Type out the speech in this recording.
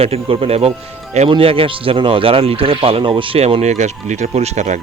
Maintain করবেন এবং ammonia gas যেন না হয়, যারা লিটারে পালেন অবশ্যই ammonia gas litre পরিষ্কার রাখবেন।